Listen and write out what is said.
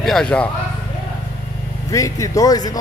Viajar. 22.